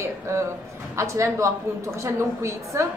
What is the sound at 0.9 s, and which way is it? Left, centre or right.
A man's voice, right.